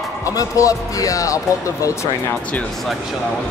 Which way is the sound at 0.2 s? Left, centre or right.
Left.